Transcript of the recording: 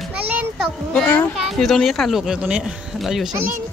มาเล่นตกน้ำกัน อยู่ตรงนี้ค่ะลูกอยู่ตรงนี้ เราอยู่ชั้น มาเล่น